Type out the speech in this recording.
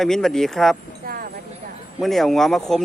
มิ้นสวัสดีครับ จ้าสวัสดีจ้า มื้อนี้เอาหัวมาคม